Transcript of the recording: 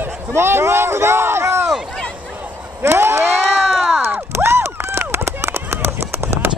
Come on, go, go, go! Yeah!